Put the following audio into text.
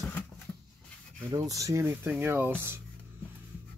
I don't see anything else.